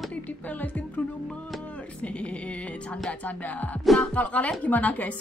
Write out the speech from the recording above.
Dipeletin Bruno Mars. Canda-canda. Nah, kalau kalian gimana guys?